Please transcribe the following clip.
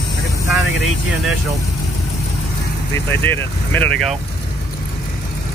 I got the timing at 18 initial. At least I did it a minute ago.